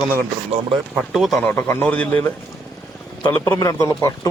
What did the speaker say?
കണ്ടിട്ടുണ്ട്. നമ്മുടെ പട്ടുവത്താണ് കേട്ടോ, കണ്ണൂർ ജില്ലയിലെ തളിപ്പറമ്പിനടുത്തുള്ള.